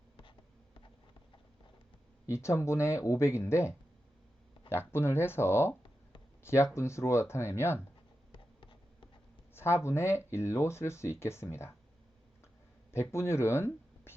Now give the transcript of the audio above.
2000분의 500인데 약분을 해서 기약분수로 나타내면 4분의 1로 쓸 수 있겠습니다. 백분율은